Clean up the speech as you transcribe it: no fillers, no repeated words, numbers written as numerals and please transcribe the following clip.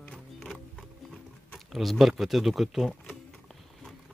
Разбърквате, докато